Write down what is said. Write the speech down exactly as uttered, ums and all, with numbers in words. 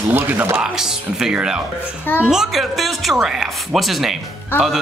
Look at the box and figure it out. Uh, Look at this giraffe. What's his name? Uh, Other